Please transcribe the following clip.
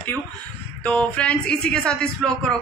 हूँ। तो फ्रेंड्स इसी के साथ इस ब्लॉग को।